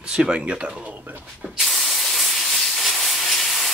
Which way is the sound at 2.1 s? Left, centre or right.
Centre.